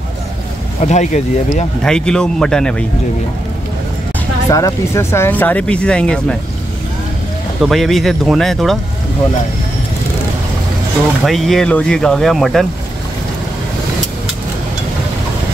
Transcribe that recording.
2.5 kg है भैया। 2.5 kilo mutton है भाई। जी भैया। सारा पीसेस आएंगे, सारे पीसेस आएंगे इसमें। तो भाई अभी इसे धोना है, थोड़ा धोना है। तो भाई ये लो जी आ गया मटन।